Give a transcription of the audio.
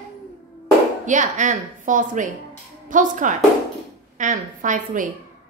Yeah, and 4-3. Postcard. And 5-3.